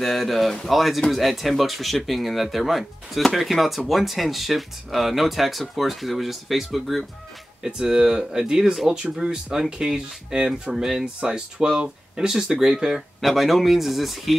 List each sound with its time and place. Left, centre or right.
0.0 s speech: centre
7.6 s speech: centre